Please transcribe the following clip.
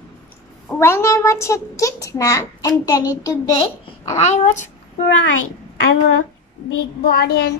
When I was a kid now and turn it to big, and I was crying. I'm a big body and